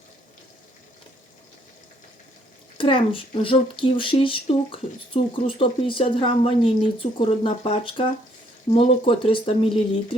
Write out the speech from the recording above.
Крем жовтків 6 штук, цукру 150 г, ванільний цукор 1 пачка, молоко 300 мл.